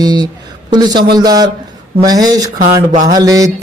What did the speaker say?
Police अंमलदार Mahesh Khand बहाले.